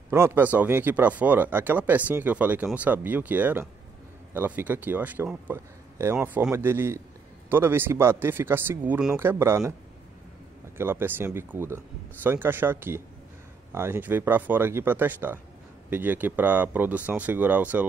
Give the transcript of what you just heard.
Pronto, pessoal, vim aqui pra fora. Aquela pecinha que eu falei que eu não sabia o que era, ela fica aqui. Eu acho que é uma forma dele, toda vez que bater, ficar seguro, não quebrar, né? Aquela pecinha bicuda. Só encaixar aqui. A gente veio pra fora aqui pra testar. Pedi aqui pra produção segurar o celular.